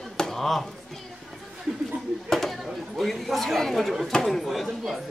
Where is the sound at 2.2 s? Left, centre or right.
Centre.